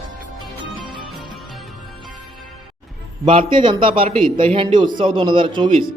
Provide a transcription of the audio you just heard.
Bharatiya Janata party Dahihandi उत्सव 2024.